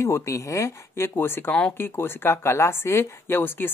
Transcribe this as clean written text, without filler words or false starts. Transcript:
होती हैं ये कोशिकाओं की कोशिका कला से या उसकी।